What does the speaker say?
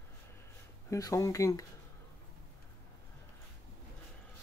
Who's honking?